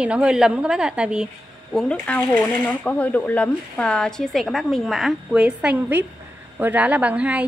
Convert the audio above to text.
Thì nó hơi lấm các bác ạ, tại vì uống nước ao hồ nên nó có hơi độ lấm. Và chia sẻ các bác mình mã quế xanh VIP với giá là bằng.